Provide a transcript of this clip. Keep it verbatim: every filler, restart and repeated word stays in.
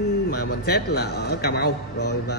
mà mình set là ở Cà Mau rồi và.